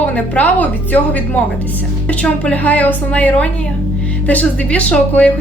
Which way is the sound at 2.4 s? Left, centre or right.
Left.